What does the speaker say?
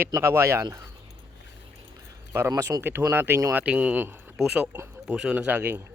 Na kawayan para masungkit ho natin yung ating puso ng saging.